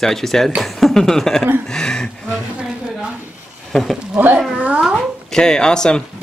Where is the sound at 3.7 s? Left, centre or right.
Centre.